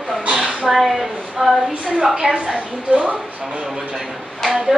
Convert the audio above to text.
My recent rock camps I've been to. Somewhere over China. There